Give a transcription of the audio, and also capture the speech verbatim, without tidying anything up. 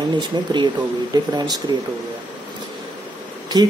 इसमें क्रिएट हो गई, डिफरेंस क्रिएट हो गया, ठीक।